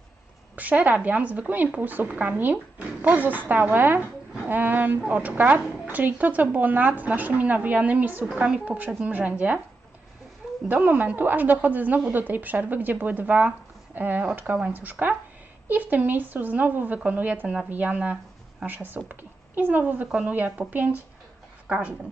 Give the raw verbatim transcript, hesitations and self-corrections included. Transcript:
Przerabiam zwykłymi półsłupkami pozostałe e, oczka, czyli to, co było nad naszymi nawijanymi słupkami w poprzednim rzędzie, do momentu, aż dochodzę znowu do tej przerwy, gdzie były dwa e, oczka łańcuszka i w tym miejscu znowu wykonuję te nawijane nasze słupki. I znowu wykonuję po pięć w każdym.